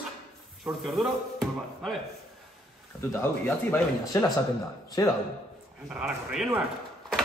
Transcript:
8 orduro, normal, bale? Katuta, hau, idatzi bai, baina zela esaten da, ze da hau? Bergarako rellenuak.